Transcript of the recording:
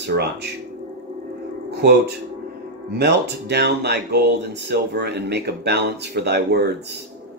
Sirach. Quote, "Melt down thy gold and silver and make a balance for thy words.